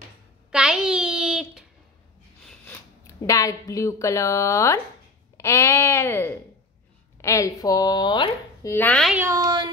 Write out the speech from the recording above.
Kite. Dark blue colour, L. L for lion.